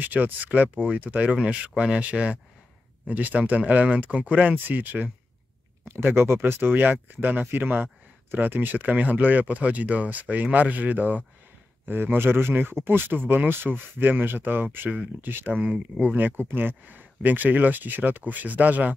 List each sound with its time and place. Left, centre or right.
0.0 s speech: right
1.4 s speech: right
5.9 s speech: right
11.9 s speech: right
12.8 s speech: right